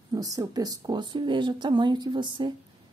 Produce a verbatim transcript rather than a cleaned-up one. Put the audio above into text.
no seu pescoço e veja o tamanho que você